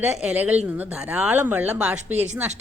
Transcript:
ഇലകളിൽ നിന്ന് ധാരാളം വെള്ളം ബാഷ്പീകരിച്ച്.